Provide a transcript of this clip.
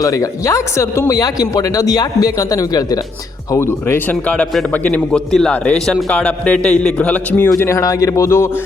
ಈಗ ಯಾಕೆ ಸರ್ ತುಂಬ ಯಾಕೆ ಇಂಪಾರ್ಟೆಂಟ್, ಅದು ಯಾಕೆ ಬೇಕಂತ ನೀವು ಕೇಳ್ತೀರಾ. ಹೌದು, ration card update ಬಗ್ಗೆ ನಿಮ್ಗೆ ಗೊತ್ತಿಲ್ಲ. ರೇಷನ್ ಕಾರ್ಡ್ ಅಪ್ಡೇಟೇ ಇಲ್ಲಿ ಗೃಹಲಕ್ಷ್ಮಿ ಯೋಜನೆ ಹಣ ಆಗಿರ್ಬೋದು.